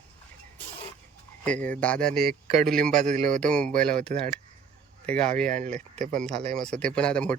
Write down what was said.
हे दादाने एक कडुलिंबाचं दिलं होतं, मुंबईला होतं झाड, ते गावी आणले, ते पण झालंय मस्त. ते पण आता मोठं.